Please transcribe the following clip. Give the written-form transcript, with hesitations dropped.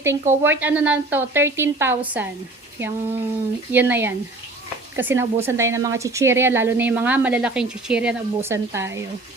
Ko worth ano na to, 13,000. Yan na yan. Kasi naubusan tayo ng mga chichirya, lalo na yung mga malalaking chichirya, naubusan tayo.